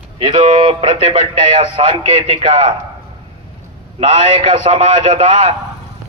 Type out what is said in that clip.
ಇದು ಪ್ರತಿಭಟನೆಯ ಸಾಂಕೇತಿಕ. ನಾಯಕ ಸಮಾಜದ.